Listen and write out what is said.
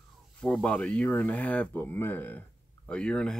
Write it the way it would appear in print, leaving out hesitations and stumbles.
For about a year and a half, but man, a year and a